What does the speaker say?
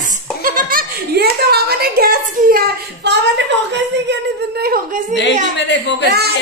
ये तो पापा ने गैस किया है, पापा ने फोकस नहीं किया, नितिन ने फोकस नहीं किया। नहीं जी, मैंने फोकस किया।